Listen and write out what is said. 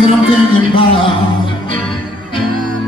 What I'm thinking about.